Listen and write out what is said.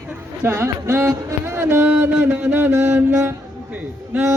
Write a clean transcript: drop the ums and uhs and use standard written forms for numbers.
자, 나, 나, 나, 나, 나, 나, 나, 나, 오케이. 나.